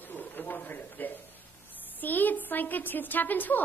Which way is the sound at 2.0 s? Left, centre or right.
Left.